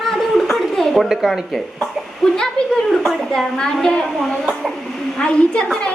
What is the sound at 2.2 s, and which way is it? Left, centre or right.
Speech, centre.